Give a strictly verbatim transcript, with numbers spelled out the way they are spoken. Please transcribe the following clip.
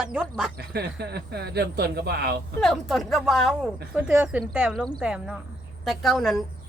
หยุดบัด เริ่มต้นก็บ่เอา เริ่มต้นก็บ่เอา ผู้เทื่อขึ้นแต้มลงแต้มเนาะ แต่เก่านั้น